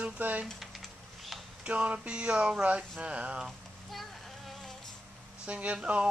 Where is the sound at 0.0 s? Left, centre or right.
Right.